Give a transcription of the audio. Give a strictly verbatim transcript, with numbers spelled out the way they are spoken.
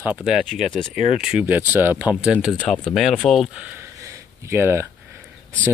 Top of that, you got this air tube that's uh, pumped into the top of the manifold. You got a